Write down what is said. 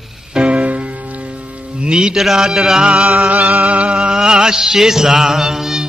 နီတရာꩻတရာꩻ ရှေးစာ